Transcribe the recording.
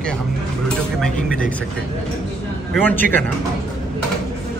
हम बुरिटो की मेकिंग भी देख सकते हैं। We want chicken. हाँ।